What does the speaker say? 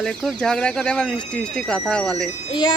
খুব ঝগড়া করে, আবার মিষ্টি মিষ্টি কথা বলে।